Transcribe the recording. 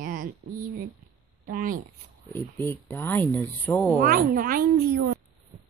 And even dinosaur. A big dinosaur. Why 9 0?